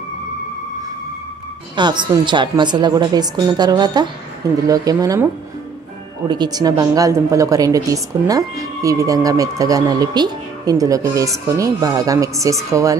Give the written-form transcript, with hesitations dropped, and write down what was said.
Half spoon chaat masala కూడా వేసుకున్న తర్వాత ఇందులోకి మనము ఉడికించిన బంగాళదుంపలు ఒక 2 తీసుకున్న ఈ విధంగా మెత్తగా నలిపి ఇందులోకి వేసుకొని బాగా మిక్స్ చేసుకోవాలి.